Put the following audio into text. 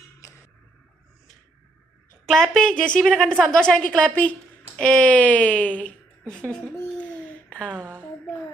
ക്ലാപ്പി, ജെസിബിനെ കണ്ട് സന്തോഷമായെങ്കിൽ ക്ലാപ്പി. ഏ ആ.